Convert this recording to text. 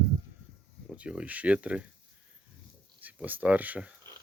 От його іще три. Ці постарше.